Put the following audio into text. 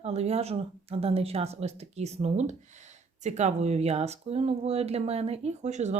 Але в'яжу на даний час ось такий снуд цікавою в'язкою новою для мене, і хочу з вами.